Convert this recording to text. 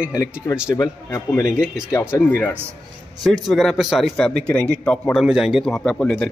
Electric adjustable आपको मिलेंगे इसके outside mirrors. Seats वगैरह पे सारी फैब्रिक की रहेंगी। टॉप मॉडल में जाएंगे तो वहाँ पे आपको लेदर।